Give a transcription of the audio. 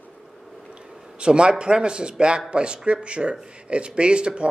So my premise is backed by Scripture. It's based upon